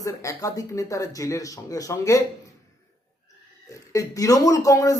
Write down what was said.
একাধিক নেতারা জেলের সঙ্গে সঙ্গে এই তৃণমূল কংগ্রেস।